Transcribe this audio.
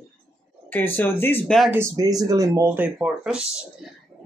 Okay, so this bag is basically multi-purpose.